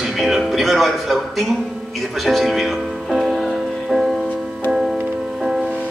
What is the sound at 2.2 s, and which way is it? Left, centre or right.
Music, centre.